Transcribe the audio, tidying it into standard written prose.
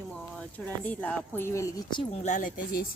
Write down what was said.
మేము చూడండి ఇలా పొయ్యి వెలిగించి ఉంగళాలు అయితే చేసి.